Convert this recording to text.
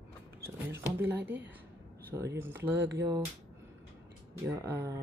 So it's gonna be like this. So you can plug your